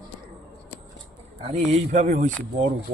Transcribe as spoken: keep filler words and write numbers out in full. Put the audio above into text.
আরে এইভাবে হয়েছে বড়।